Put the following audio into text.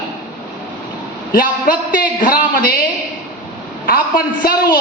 या प्रत्येक घरामध्ये आपण सर्व.